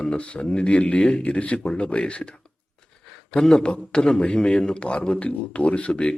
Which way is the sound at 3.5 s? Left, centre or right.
Left.